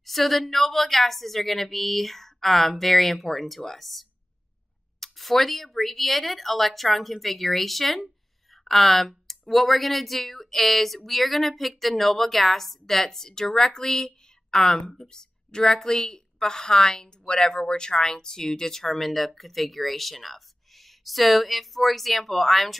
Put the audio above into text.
So the noble gases are going to be very important to us. For the abbreviated electron configuration, what we're going to do is we are going to pick the noble gas that's directly behind whatever we're trying to determine the configuration of. So if, for example, I'm